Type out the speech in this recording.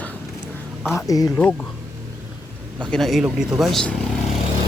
Ah, ilog. Laki ng ilog dito, guys.